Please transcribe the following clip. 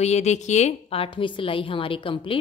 तो ये देखिए 8वीं सिलाई हमारी कंप्लीट।